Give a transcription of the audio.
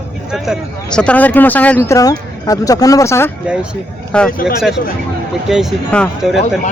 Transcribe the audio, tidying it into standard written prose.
70. 70,000 किंमत सांगायला मित्रांनो. हा, तुमचा फोन नंबर सांगा. 82 61 81 74.